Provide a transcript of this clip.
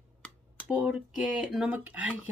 Porque no me... Ay,